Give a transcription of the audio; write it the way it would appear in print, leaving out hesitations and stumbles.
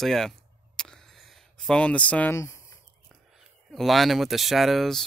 So yeah, following the sun, aligning with the shadows.